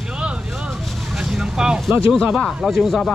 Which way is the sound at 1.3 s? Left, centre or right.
Centre.